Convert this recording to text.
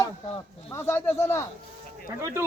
মাছ আইতেছে না।